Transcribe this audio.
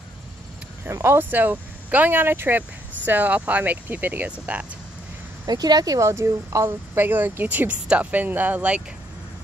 I'm also going on a trip, so I'll probably make a few videos of that. Okie dokie, well, I'll do all the regular YouTube stuff and like.